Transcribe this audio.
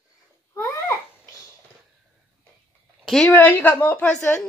What? Kieran, you got more presents?